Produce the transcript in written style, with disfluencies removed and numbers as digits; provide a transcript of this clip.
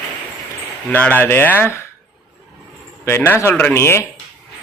என்னடா இது? இப்போ என்ன சொல்கிற நீ?